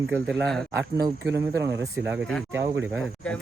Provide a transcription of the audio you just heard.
केलं तर 8-9 किलो मित्रांनो रस्सी लागत, ते अवघड आहे बाहेर.